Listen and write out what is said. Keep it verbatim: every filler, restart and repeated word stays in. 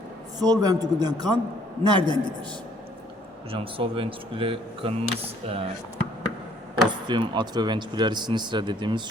Sol ventrikülden kan nereden gider? Hocam, sol ventriküle kanımız e, ostium atrioventricularis sinistra dediğimiz.